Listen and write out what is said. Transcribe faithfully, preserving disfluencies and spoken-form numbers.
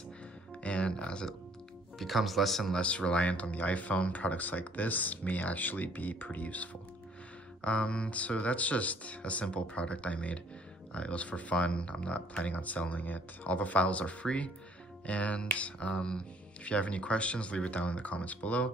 And as it becomes less and less reliant on the iPhone, products like this may actually be pretty useful. Um, so that's just a simple product I made. Uh, it was for fun. I'm not planning on selling it. All the files are free, and um, if you have any questions, leave it down in the comments below.